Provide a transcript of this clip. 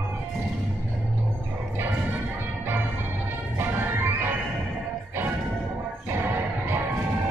(no speech)